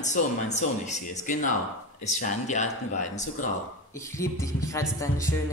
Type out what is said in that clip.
Sohn, mein Sohn, ich sieh es genau, es scheinen die alten Weiden so grau. Ich lieb dich, mich reizt deine schöne.